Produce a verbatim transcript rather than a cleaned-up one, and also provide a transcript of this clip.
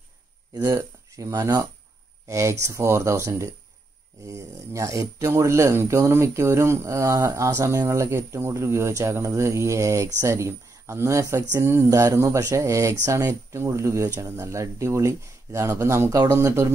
ഇത് Shimano A X four thousand. ഞാൻ ഏറ്റവും കൂടുതൽ, എനിക്ക് തോന്നുന്നു മിക്കവരും ആ സമയങ്ങളിലൊക്കെ ഏറ്റവും കൂടുതൽ ഉപയോഗിച്ചേക്കണത് ഈ എ എക്സ് ആയിരിക്കും. അന്നും എഫ് എക്സിന് ഉണ്ടായിരുന്നു, പക്ഷേ എ എക്സ് ആണ് ഏറ്റവും കൂടുതൽ ഉപയോഗിച്ചത്. നല്ല അടിപൊളി ഇതാണ്. അപ്പം നമുക്ക് അവിടെ നിന്നിട്ടൊരു